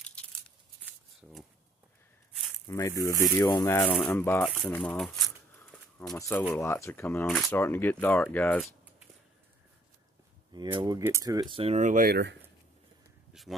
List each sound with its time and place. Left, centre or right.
0.0 s tearing: centre
2.6 s speech: centre
10.5 s speech: centre; by 12.4 s right
13.3 s speech: centre